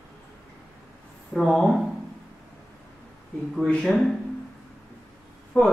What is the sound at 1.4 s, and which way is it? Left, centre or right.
Speech, centre.